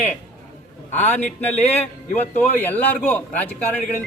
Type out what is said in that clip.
ಆ ನಿಟ್ಟಿನಲ್ಲಿ ಇವತ್ತು ಎಲ್ಲರಿಗೂ ರಾಜಕಾರಣಿಗಳಿಂದ.